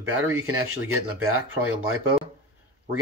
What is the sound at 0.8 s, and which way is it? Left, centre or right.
Speech, right.